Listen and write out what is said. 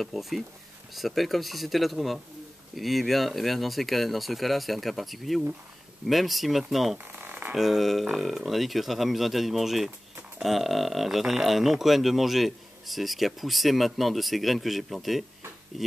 Profit, ça s'appelle comme si c'était la trouma. Il dit, eh bien dans ce cas-là, c'est un cas particulier où, même si maintenant, on a dit que Chachamim ont interdit de manger, un non-Kohen de manger, c'est ce qui a poussé maintenant de ces graines que j'ai plantées. Il dit